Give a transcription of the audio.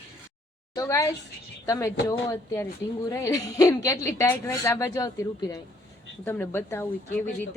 તો ગાઈસ, તમે જોવો અત્યારે ઢીંગુ રહી ને કેટલી ટાઈટ હોય છે. આ બાજુ આવતી રૂપી રહી, હું તમને બતાવું કેવી રીતે.